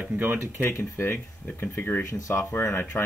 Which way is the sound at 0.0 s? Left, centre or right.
Right.